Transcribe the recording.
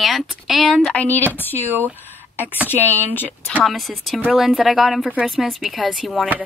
And I needed to exchange Thomas's Timberlands that I got him for Christmas because he wanted a